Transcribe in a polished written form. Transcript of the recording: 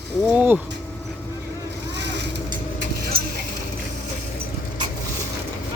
อู้